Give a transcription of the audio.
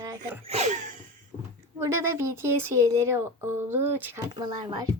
Burada da BTS üyeleri olduğu çıkartmalar var.